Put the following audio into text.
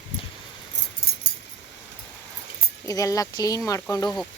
ಇದೆಲ್ಲ ಕ್ಲೀನ್ ಮಾಡಿಕೊಂಡು.